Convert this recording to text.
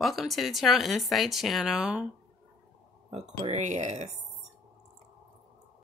Welcome to the Tarot Insight Channel, Aquarius.